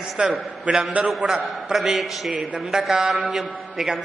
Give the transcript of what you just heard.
ఇస్తారు. వీళ్ళందరూ కూడా ప్రవేక్షే దండకారణ్యం, నీకు.